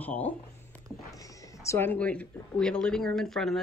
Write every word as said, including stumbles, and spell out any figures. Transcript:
Hall. So I'm going, we have a living room in front of us.